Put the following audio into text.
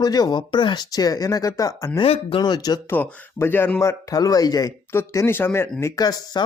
જે વપરાશ છે એના કરતાં અનેક ગણો જથ્થો બજારમાં ઠલવાઈ જાય તો તેની સામે નિકાસ.